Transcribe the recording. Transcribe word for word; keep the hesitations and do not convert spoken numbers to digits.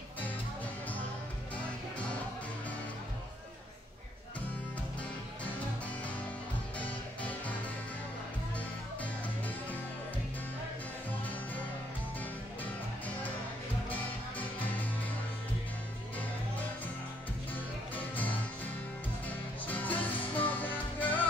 She's just a small town girl.